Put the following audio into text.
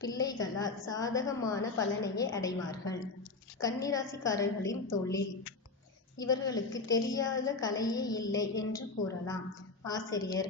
பிள்ளைகளால் சாதகமான பலனையே அடைவார்கள். கன்னிராசிக்காரர்களின் தொழில். இவர்களுக்கு தெரியாத கலையே இல்லை என்று கூறலாம். ஆசிரியர்.